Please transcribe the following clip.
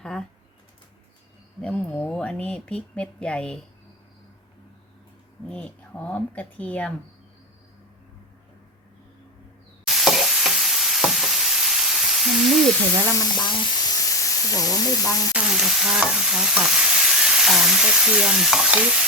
คะ เนื้อหมูอันนี้พริกเม็ดใหญ่ นี่หอมกระเทียม มันมืดเห็นไหมล่ะมันบัง เขาบอกว่าไม่บังข้างกระทะนะคะผัด หอมกระเทียมพริก